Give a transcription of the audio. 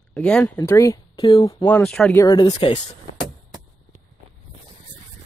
Again, in 3, 2, 1, let's try to get rid of this case.